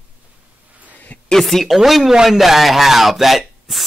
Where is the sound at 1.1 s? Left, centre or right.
Left.